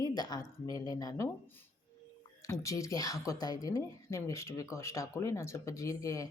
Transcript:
ಇದಾದಮೇಲೆ ನಾನು ಜೀರಿಗೆ ಹಾಕೋತಾ ಇದ್ದೀನಿ. ನಿಮ್ಗೆ ಎಷ್ಟು ಬೇಕೋ ಅಷ್ಟು ಹಾಕ್ಕೊಳ್ಳಿ. ನಾನು ಸ್ವಲ್ಪ ಜೀರಿಗೆ.